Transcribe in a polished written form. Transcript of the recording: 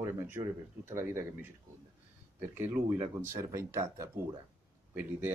Maggiore per tutta la vita che mi circonda, perché lui la conserva intatta, pura, quell'idea.